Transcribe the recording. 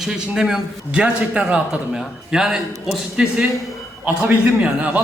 Şey için demiyorum. Gerçekten rahatladım ya. Yani o stresi atabildim yani. Ha.